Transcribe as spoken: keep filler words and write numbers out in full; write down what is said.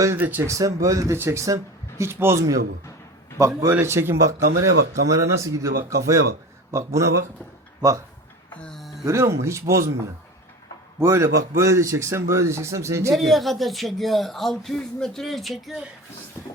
Böyle de çeksem, böyle de çeksem hiç bozmuyor bu. Bak böyle çekin, bak kameraya bak. Kamera nasıl gidiyor, bak kafaya bak. Bak buna bak. Bak. Görüyor musun? Hiç bozmuyor. Böyle bak, böyle de çeksem, böyle de çeksem seni çeker. Nereye kadar çekiyor? altı yüz metreye çekiyor.